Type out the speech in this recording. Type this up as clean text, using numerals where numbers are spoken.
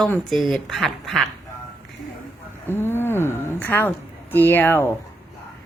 ต้มจืดผัดผัก ข้าวเจียว